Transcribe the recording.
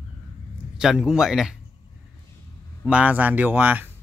Trần cũng vậy này. Ba dàn điều hòa.